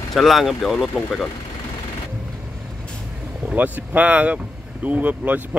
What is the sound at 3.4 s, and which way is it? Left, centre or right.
Speech, right.